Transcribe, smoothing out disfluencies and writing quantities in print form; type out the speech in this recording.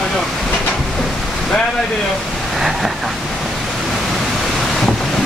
Bad idea.